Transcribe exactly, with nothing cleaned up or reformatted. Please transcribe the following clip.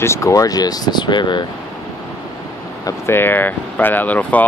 Just gorgeous, this river. Up there by that little fall.